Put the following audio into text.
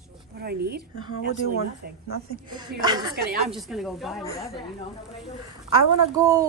What do I need? What do you want? Nothing. Nothing. I'm just gonna go buy whatever. I wanna go.